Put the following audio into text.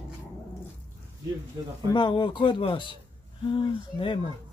Ima ovo kod vas? Nema.